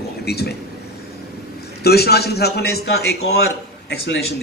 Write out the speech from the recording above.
के बीच में। तो विश्वनाथ ठाकुर ने इसका एक और एक्सप्लेनेशन।